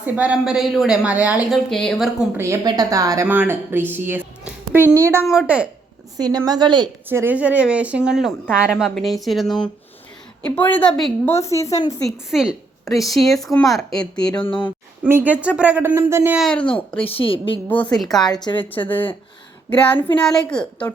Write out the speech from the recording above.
പരമ്പരയിലൂടെ മലയാളികൾക്ക് ഏവർക്കും പ്രിയപ്പെട്ട താരമാണ് ഋഷി എസ്. പിന്നീട് അങ്ങോട്ട് സിനിമകളിൽ ചെറിയ ചെറിയ വേഷങ്ങളിലും താരം അഭിനയിച്ചിരുന്നു. ഇപ്പോഴിതാ big boss season 6-ൽ ഋഷി എസ് കുമാർ എത്തിയിരുന്നു. മികച്ച പ്രകടനം തന്നെയായിരുന്നു ഋഷി ബിഗ് ബോസിൽ കാഴ്ചവെച്ചത്. ഗ്രാൻഡ് ഫിനാലേക്ക്.